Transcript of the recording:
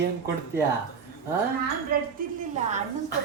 ಏನ್ ಕೊಡ್ತೀಯಾ? ನಾನ್ ಬ್ರೆಡ್ ತಿನ್ಲಿಲ್ಲ, ಅಣ್ಣನ್.